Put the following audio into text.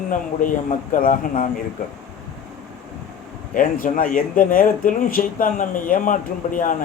நம்முடைய மக்களாக நாம் இருக்கணும். ஏன்னு சொன்னால் எந்த நேரத்திலும் ஷைத்தான் நம்மை ஏமாற்றும்படியான.